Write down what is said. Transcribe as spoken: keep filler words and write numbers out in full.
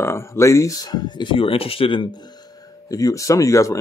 Uh, ladies, if you are interested in, if you, some of you guys were